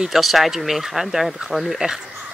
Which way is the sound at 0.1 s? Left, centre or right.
Centre.